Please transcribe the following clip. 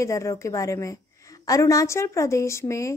दर्रों के बारे में। अरुणाचल प्रदेश में।